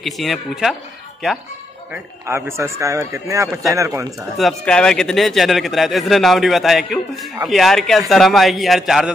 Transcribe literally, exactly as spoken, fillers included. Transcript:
किसी ने पूछा क्या आपके सब्सक्राइबर कितने हैं, आपका चैनल कौन सा है, सब्सक्राइबर कितने, चैनल कितना है, तो इसने नाम नहीं बताया। क्यों कि यार क्या शर्म आएगी यार, चार।